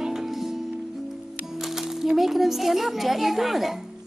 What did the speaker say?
You're making him stand up, Jet. You're doing it.